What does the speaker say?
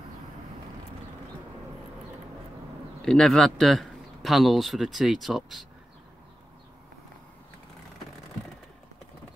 It never had the panels for the T-tops.